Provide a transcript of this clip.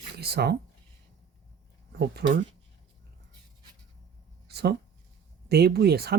여기서 로프를 서 내부에